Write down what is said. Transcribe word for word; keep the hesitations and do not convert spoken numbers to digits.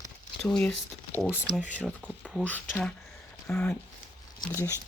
Tu jest ósmy w środku puszcza, a gdzieś.